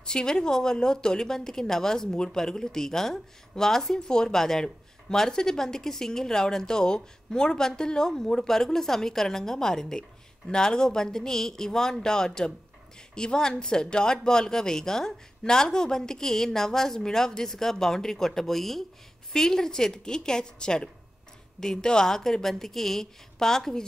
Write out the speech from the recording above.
చివరి ఓవర్లో తొలి బంతికి నవాజ్ 3 పరుగులు తీగా వాసిం 4 బాదాడు. మరుసటి బంతికి సింగిల్ రావడంతో 3 బంతుల్లో 3 పరుగుల సమీకరణంగా మారింది. నాలుగవ బంతిని ఇవాన్స్ డాట్ బాల్గా వేయగా నాలుగవ బంతికి నవాజ్ మిడాఫ్ దిశగా బౌండరీ కొట్టబోయి ఫీల్డర్ చేతికి క్యాచ్ ఇచ్చాడు. దీంతో ఆఖరి బంతికి పాక్.